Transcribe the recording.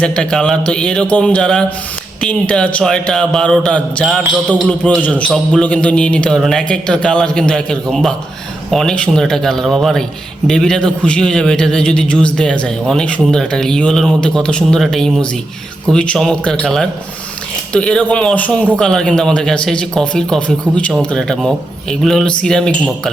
একটা কালার। তো এরকম যারা 3টা, 6টা, 12টা, যার যতগুলো প্রয়োজন সবগুলো কিন্তু নিয়ে নিতে পারবেন। এক একটার কালার কিন্তু এক রকম। বাহ, অনেক সুন্দর একটা কালার, বাবা রে, বেবিরা তো খুশি হয়ে যাবে এটাতে যদি জুস দেওয়া যায়। অনেক সুন্দর একটা ইয়েলোর মধ্যে কত সুন্দর একটা ইমোজি, খুবই চমৎকার কালার। তো এরকম অসংখ্য কালার কিন্তু আমাদের কাছে। এই যে কফির খুবই চমৎকার একটা মগ, এগুলো হলো সিরামিক মগ।